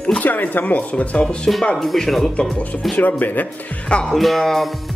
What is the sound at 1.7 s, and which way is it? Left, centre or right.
Speech, centre.